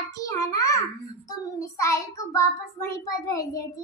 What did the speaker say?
आती है ना तो मिसाइल को वापस वहीं पर भेज देती।